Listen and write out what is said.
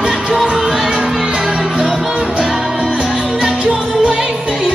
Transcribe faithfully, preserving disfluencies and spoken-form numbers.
Not gonna wait for you to come around. I'm not gonna wait for you.